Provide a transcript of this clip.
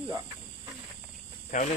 แถวนี้